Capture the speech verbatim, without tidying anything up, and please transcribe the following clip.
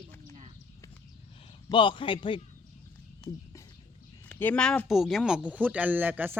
บ่มีนะ บอกให้ไป ยายมามาปลูกยังหมอกกูคุดอะไรก็